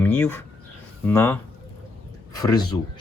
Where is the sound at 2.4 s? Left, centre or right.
Centre.